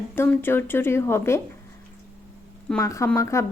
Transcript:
একদম চচ্চড়ি হবে, মাখা মাখা।